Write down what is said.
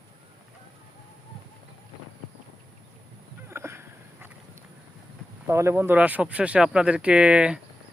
তাহলে বন্ধুরা, সবশেষে আপনাদেরকে